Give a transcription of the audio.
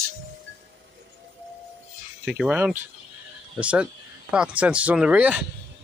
Take you around. That's it. Parking sensors on the rear.